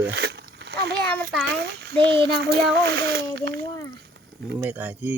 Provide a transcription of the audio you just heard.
นางพญามันตายนะ ดี นางพญาของแท้เพียงว่า ไม่ตายที